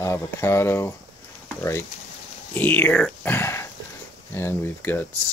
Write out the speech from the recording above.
Avocado right here. And we've got